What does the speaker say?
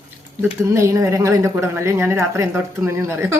ഇത് തിന്ന് കഴിയണ വരെ നിങ്ങൾ എന്റെ കൂടെ വേണല്ലേ. ഞാൻ രാത്രി എന്തോ തിന്നറിയോ.